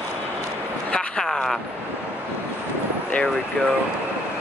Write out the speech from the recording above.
Haha! There we go.